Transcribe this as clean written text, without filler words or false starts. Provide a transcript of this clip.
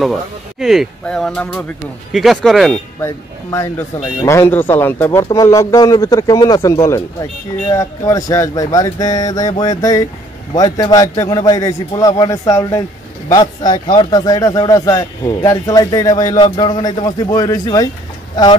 ধন্যবাদ। কি ভাই, আমার নাম রফিকুল। কি কাজ করেন? ভাই মাহিন্দ্র চালাই। মাহেন্দ্র চালান। তাই বর্তমান লকডাউনের ভিতরে কেমন আছেন বলেন? ভাই কি একেবারে শেষ ভাই, বাড়িতে যাই বয়ে থাই, বইতে বাইরটা কোনো বাইরে এসি পোলা পানের চাউল ডাল ভাত চাই, খাবার তা চাই, এটা চাই ওটা চাই, গাড়ি চালাইতেই না ভাই। লকডাউন কোনো তো মস্তি বয়ে রয়েছি ভাই। আর।